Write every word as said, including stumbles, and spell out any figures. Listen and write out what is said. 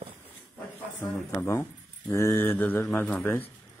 Pode passar. Tá bom? E desejo mais uma vez.